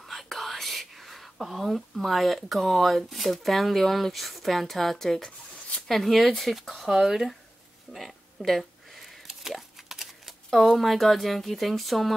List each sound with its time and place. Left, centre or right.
0.0 s speech: centre
6.9 s speech: centre
7.9 s a sound: centre
10.5 s speech: centre